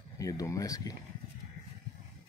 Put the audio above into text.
ये दुम है इसकी।